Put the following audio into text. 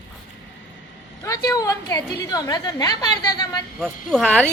તો કેવું આમ ખેંચી લીધું? હમણાં તો ના પાડતા હતા મને. વસ્તુ હારી.